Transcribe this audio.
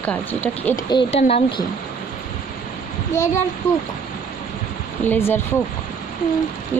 কাজ এটা? এটার নাম কি? লেজার ফুক। লেজার ফুক।